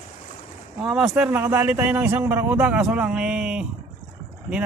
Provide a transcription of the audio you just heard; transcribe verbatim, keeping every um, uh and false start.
Mga master, nakadali tayo ng isang barakuda, kaso lang eh hindi.